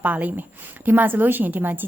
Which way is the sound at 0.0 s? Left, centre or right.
Right.